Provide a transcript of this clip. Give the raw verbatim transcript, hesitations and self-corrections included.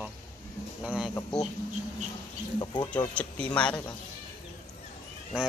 ហ្នឹងហើយកម្ពស់កម្ពស់ចូលជិតពីរម៉ែត្រហើយបាទ។